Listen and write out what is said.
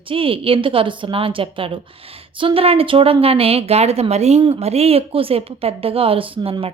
ఎందుకు అరుస్తున్నావు అని చెప్తాడు. సుందరాన్ని చూడంగానే గాడిద మరీ మరీ ఎక్కువసేపు పెద్దగా అరుస్తుందన్నమాట.